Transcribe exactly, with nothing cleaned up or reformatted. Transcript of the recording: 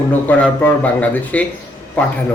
পূর্ণ করার পর বাংলাদেশে পাঠানো।